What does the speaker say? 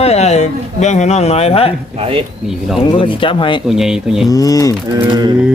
ยไอ้แบ่งให้น้องหน่อยแท้ นี่พี่น้อง ผมก็สิจับให้ ตัวใหญ่ตัวใหญ่ นี่